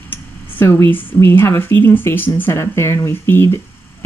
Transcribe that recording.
So we have a feeding station set up there, and we feed.